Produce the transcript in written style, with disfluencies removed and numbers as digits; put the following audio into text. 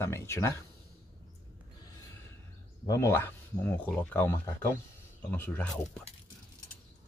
Exatamente, né? Vamos lá, vamos colocar o macacão para não sujar a roupa.